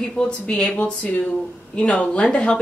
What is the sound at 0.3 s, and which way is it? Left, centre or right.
Speech, left.